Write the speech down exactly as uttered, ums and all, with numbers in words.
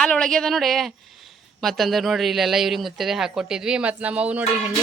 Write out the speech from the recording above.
ಹಾಲು ಒಳಗೆ ಅದ ನೋಡಿ. ಮತ್ತಂದ್ರೆ ನೋಡ್ರಿ, ಇಲ್ಲೆಲ್ಲ ಇವ್ರಿಗೆ ಮುತ್ತೈದೆ ಹಾಕೊಟ್ಟಿದ್ವಿ. ಮತ್ತು ನಮ್ಮ ಅವ್ವ ನೋಡ್ರಿ ಹೆಣ್ಣು.